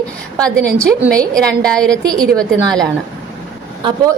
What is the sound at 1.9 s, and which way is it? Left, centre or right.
Speech, centre.